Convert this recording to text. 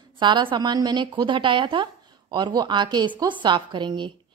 सारा सामान मैंने खुद हटाया था और वो आके इसको साफ करेंगी।